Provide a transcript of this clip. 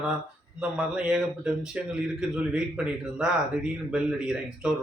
இந்த மாதிரிலாம் ஏகப்பட்ட விஷயங்கள் இருக்குதுன்னு சொல்லி வெயிட் பண்ணிகிட்டு இருந்தால் திடீர்னு பெல் அடிக்கிறாங்க ஸ்டோர்.